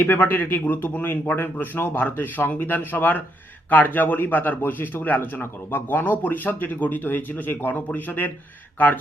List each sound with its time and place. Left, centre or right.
0.0 s a man's voice: left